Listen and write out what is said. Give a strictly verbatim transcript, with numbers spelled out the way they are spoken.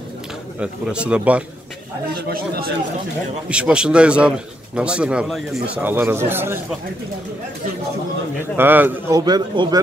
Evet, burası da bar. İş başındayız abi. Nasılsın abi? İyisin. Allah razı olsun. Ha, o ben o ben.